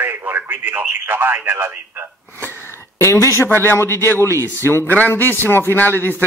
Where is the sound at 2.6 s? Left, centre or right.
Left.